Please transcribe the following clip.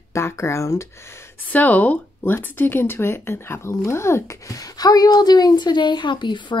background. So let's dig into it and have a look. How are you all doing today? Happy Friday.